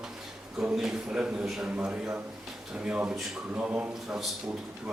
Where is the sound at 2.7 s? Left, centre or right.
Centre.